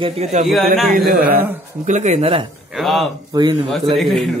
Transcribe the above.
ముక్కులకు పోయిందా? పోయింది, ముక్కులకు పోయింది.